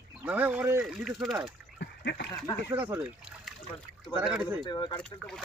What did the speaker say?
না ভাই, ওরে নিজস্ব গাছ, নিজস্ব গাছ ওরে। যারা কাটিছে।